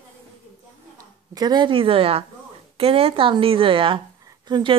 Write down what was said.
Cái đấy đi rồi à? Cái đấy Tam đi rồi à? Không chơi.